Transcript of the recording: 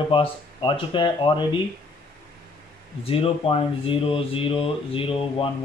पास आ चुका है ऑलरेडी 0.00011।